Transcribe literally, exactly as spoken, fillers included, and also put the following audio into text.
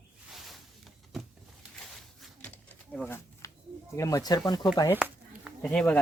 हे बघा, इकडे मच्छर पण खूप आहेत. तर हे बघा.